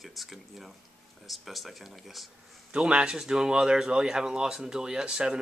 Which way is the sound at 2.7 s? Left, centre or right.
Right.